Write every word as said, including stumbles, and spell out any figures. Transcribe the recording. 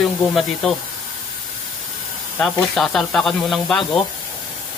Yung guma dito. Tapos sasalpakan mo ng bago.